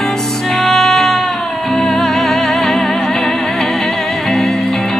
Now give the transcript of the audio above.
Sun.